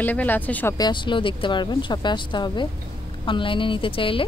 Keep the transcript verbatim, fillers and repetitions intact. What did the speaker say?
Available আছে, শপে আসলেও দেখতে পারবেন, শপে আসতে হবে। অনলাইনে নিতে চাইলে।